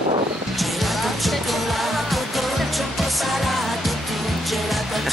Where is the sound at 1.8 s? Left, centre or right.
Centre.